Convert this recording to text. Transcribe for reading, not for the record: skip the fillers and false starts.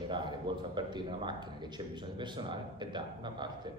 Vuole far partire una macchina che c'è bisogno di personale e dà una parte.